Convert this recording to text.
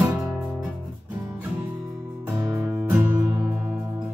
(no speech)